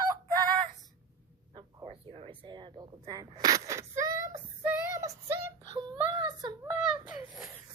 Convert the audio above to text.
This. Of course, you always say that all the time. Sam, Sam, Sam, Sam, Sam.